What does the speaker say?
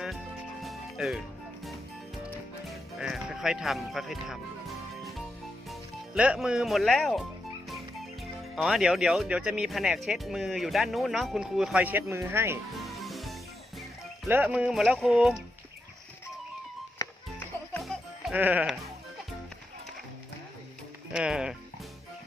เออ ค่อยๆทำค่อยๆทำเลอะมือหมดแล้ว อ๋อ เดี๋ยวจะมีแผนกเช็ดมืออยู่ด้านนู้นเนาะคุณครูคอยเช็ดมือให้ เลอะมือหมดแล้วครู เออ เออ